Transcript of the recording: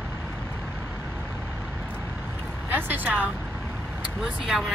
That's it, y'all. We'll see y'all when